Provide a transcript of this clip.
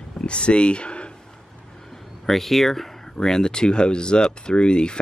You can see right here, ran the two hoses up through the